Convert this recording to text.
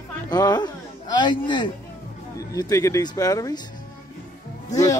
Huh? I need. You think it needs batteries? Yeah.